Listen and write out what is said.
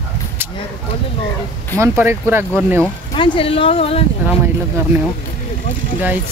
मन परेको कुरा गर्ने हो, मान्छेले लग्यो होला नि। रमाइलो गर्ने हो गाइज।